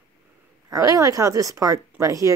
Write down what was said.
I really like how this part right here